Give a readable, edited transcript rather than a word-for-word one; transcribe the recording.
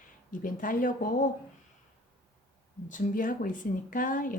이벤트 하려고 준비하고 있으니까.